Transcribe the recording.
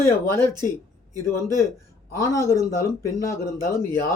வளர்ச்சி இது வந்து ஆணாக இருந்தாலும் பெண்ணாக இருந்தாலும்.